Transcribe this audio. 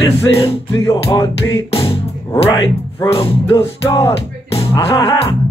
Listen to your heartbeat right from the start. Ah ha ha.